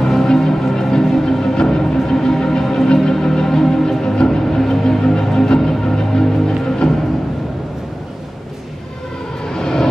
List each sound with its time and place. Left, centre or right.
0.0 s music: centre
9.5 s vehicle: centre